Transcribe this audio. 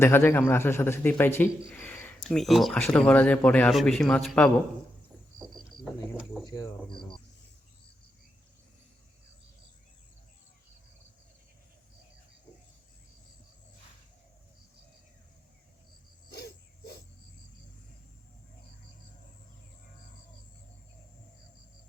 দেখা যাক, আমরা আসার সাথে সাথেই পাইছি। তুমি তো আশা তো করা যায় পরে আরও বেশি মাছ পাবো। না না, এখানে বসে।